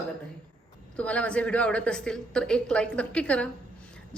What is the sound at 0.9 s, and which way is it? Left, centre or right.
A woman's voice, centre.